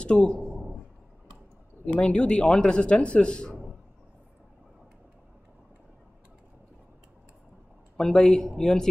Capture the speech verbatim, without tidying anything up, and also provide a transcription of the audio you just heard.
To remind you, the on resistance is one by mu n C.